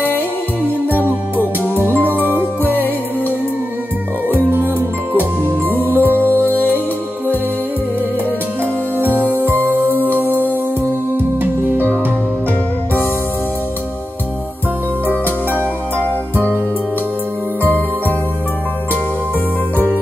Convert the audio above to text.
Như năm cụm núi quê hương, ôi năm cụm núi quê hương.